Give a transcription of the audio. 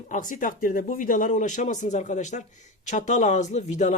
Aksi takdirde bu vidalara ulaşamazsınız arkadaşlar. Çatal ağızlı vidalar.